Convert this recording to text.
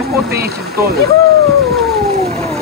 Potente de todas.